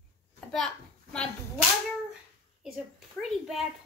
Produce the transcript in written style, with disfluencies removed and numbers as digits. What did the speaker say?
About my brother is a pretty bad.